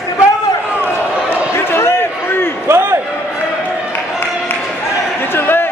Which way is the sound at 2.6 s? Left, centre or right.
Right.